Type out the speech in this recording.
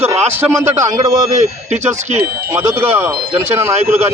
రాష్ట్రమంతటా అంగన్వాడీ టీచర్స్కి మద్దతుగా జనసేన నాయకులు కానీ.